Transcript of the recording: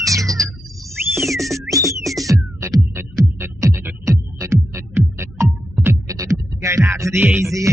Going out to the easy.